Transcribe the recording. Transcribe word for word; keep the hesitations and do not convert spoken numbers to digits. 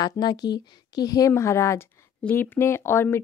प्रार्थना की कि हे महाराज, लीपने और।